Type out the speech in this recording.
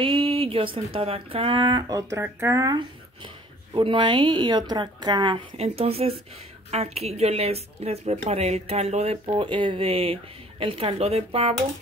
Y yo sentada acá, otro acá, uno ahí y otro acá. Entonces aquí yo les preparé el caldo de pavo.